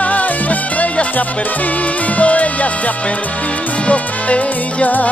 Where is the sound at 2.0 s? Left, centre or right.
Left.